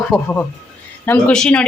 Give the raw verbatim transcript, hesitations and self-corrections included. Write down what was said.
ನಮ್ಮ ಖುಷಿ ನೋಡಿ.